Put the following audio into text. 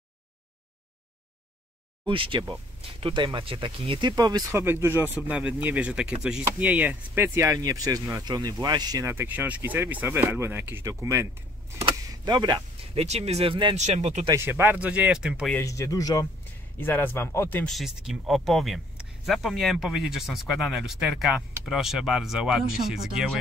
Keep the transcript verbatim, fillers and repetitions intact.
Spójrzcie, bo tutaj macie taki nietypowy schowek, dużo osób nawet nie wie, że takie coś istnieje, specjalnie przeznaczony właśnie na te książki serwisowe albo na jakieś dokumenty. Dobra, lecimy ze wnętrzem, bo tutaj się bardzo dzieje w tym pojeździe dużo i zaraz wam o tym wszystkim opowiem. Zapomniałem powiedzieć, że są składane lusterka. Proszę bardzo, ładnie Proszę się zgięły.